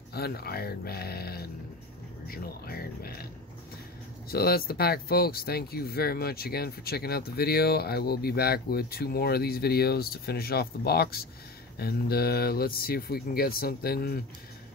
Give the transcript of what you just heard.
An Iron Man. Original Iron Man. So that's the pack, folks. Thank you very much again for checking out the video. I will be back with two more of these videos to finish off the box. And let's see if we can get something.